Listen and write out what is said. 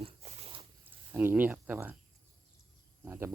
ทางนี้มีครับ แต่ว่า น่าจะ